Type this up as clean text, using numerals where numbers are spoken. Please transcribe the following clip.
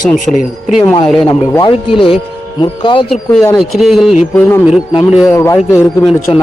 சொல்கிறது. பிரியமானவர்களே, நம்முடைய வாழ்க்கையிலே முற்காலத்திற்குரியதான கிரியைகள் இப்பொழுது நம்முடைய வாழ்க்கையில் இருக்கும் என்று சொன்னால்.